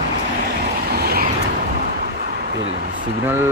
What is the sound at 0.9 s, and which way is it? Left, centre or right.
Vehicle, right.